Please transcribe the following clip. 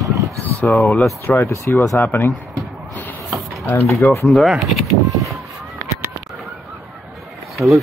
So let's try to see what's happening and we go from there. So it looks